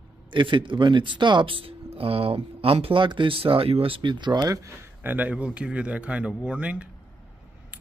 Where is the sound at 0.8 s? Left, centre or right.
Right.